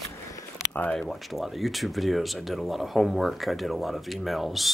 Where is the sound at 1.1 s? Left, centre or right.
Centre.